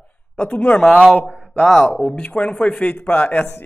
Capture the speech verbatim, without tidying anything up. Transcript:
Tá tudo normal, tá? O Bitcoin não foi feito para